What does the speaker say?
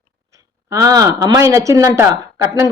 అమ్మాయి నచ్చిందంట, కట్నం.